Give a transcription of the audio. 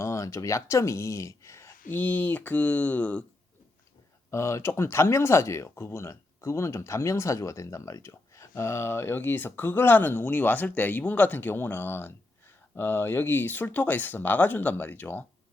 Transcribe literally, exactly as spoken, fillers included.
좀 약점이 이 그 어, 조금 단명사주예요. 그분은. 그분은 좀 단명사주가 된단 말이죠. 어, 여기서 극을 하는 운이 왔을 때 이분 같은 경우는 어, 여기 술토가 있어서 막아준단 말이죠.